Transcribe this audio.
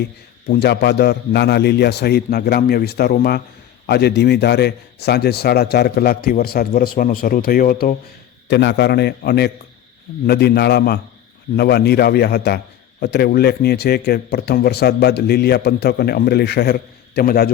પૂંજાપાદર, નાના લીલિયા સહિતના ગ્રામ્ય વિસ્તારોમાં આજે ધીમી ધારે સાંજે 4:30 કલાકથી વરસાદ વરસવાનો શરૂ થયો હતો. તેના કારણે અનેક નદી નાળામાં નવા નીર આવ્યા હતા. અત્રે ઉલ્લેખનીય છે કે પ્રથમ વરસાદ બાદ લીલિયા પંથક અને અમરેલી શહેર તેમજ આજુ